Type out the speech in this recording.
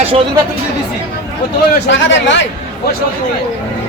সৌদির বেতন দিয়ে দিছি। ও তো টাকা দেন নাই। ও সৌদি।